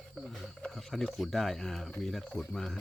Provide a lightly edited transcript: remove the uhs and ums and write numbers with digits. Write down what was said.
เขาที่ขูดได้ มีแล้วขูดมา